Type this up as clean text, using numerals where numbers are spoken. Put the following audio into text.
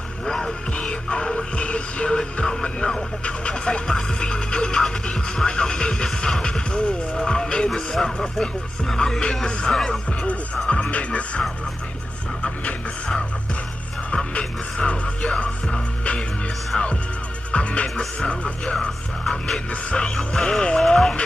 Walk in, old heads yelling domino. Take my seat with my peeps like I'm in this house. I'm in this house. I'm in this house. I'm in this house. I'm in this house. I'm in this house. Yeah. In this house. I'm in this house. Yeah. I'm in this house. I'm